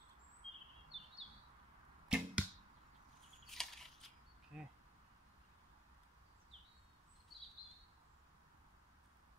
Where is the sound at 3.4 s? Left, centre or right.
Centre.